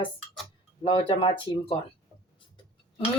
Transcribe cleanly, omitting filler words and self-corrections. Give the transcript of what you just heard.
เราจะมาชิมก่อน